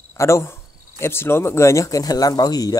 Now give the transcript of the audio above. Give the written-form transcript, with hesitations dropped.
À đâu, em xin lỗi mọi người nhé, cái này lan báo hỉ đấy.